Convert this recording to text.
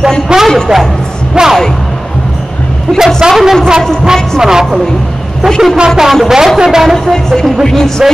Than private banks. Why? Because government has a tax monopoly. They can cut down the welfare benefits, they can reduce